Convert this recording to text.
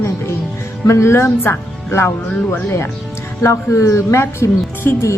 แนนตัวเอง มันเริ่มจากเราล้วนๆเลยอะ เราคือแม่พิมพ์ที่ดี